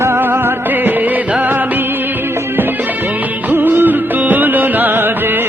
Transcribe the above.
চেয়ে দামি বন্ধুর তুলনা যে।